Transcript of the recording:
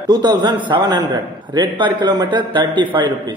2700, rate per kilometre 35 rupees.